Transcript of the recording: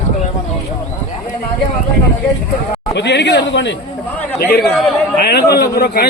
కొద్దిగా వెనక్కి జరుపుకోండి. దగ్గరికి. ఆ వెనకాల.